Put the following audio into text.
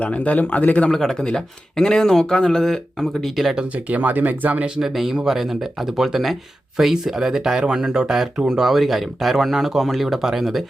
എന്തായാലും അതിലേക്ക് നമ്മൾ കടക്കുന്നില്ല. എങ്ങനെ ഇത് നോക്കാന്നുള്ളത് നമുക്ക് ഡീറ്റെയിൽ ആയിട്ടൊന്ന് ചെക്ക് ചെയ്യാം. ആദ്യം എക്സാമിനേഷന്റെ നെയിം പറയുന്നുണ്ട്. അതുപോലെ തന്നെ ഫേസ്, അതായത് ടയർ 1 ഉണ്ടോ ടയർ 2 ഉണ്ടോ ആ ഒരു കാര്യം. ടയർ 1 ആണ് കോമൺലി ഇവിടെ പറയുന്നത്.